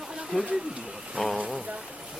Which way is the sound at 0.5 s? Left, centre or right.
Right.